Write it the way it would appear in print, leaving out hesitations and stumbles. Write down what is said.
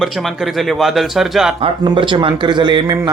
नंबरचे मानकरी झाले वादल सर्जा. 8 नंबरचे मानकरी झाले MM.